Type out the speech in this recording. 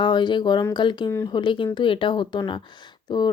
হয়ে যায়। গরমকাল হলে কিন্তু এটা হতো না। তো।